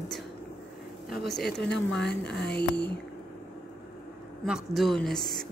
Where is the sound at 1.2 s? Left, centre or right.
Centre.